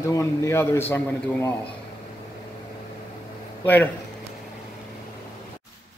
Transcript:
Doing the others, I'm going to do them all. Later.